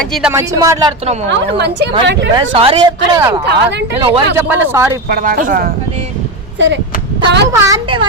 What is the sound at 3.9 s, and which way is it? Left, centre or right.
Speech, right.